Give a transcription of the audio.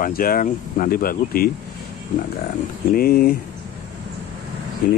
Panjang, nanti baru digunakan. Ini.